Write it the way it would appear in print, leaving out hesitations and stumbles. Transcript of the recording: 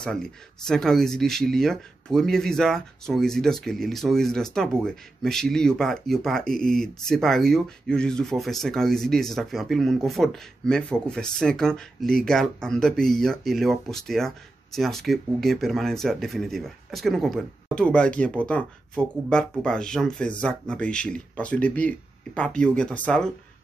Sa l ye. 5 an rezide Chili an, premye viza a, se yon rezidans ke l ye. Li se yon rezidans tanporè. Men Chili, yo pa separe yo, yo jis di w fò w fè 5 an rezide, se sa k fè anpil moun konfonn. Men fòk ou fè 5 an legal anndan peyi an e lè w ap poste a, tyen aske ou gen permanencia definitiva. Èske nou konprann? Tou, bagay ki enpòtan, fòk ou bat pou pa janm fè zak nan peyi Chili. Paske depi papye ou gentan sal,